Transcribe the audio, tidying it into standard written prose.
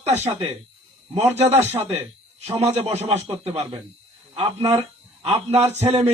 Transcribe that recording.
সাথে, মর্যাদার সাথে সমাজে বসবাস করতে পারবেন। আপনার ছেলে মেয়ে।